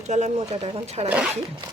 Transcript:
চলো আমি মোচাটা এখন ছাড়াচ্ছি।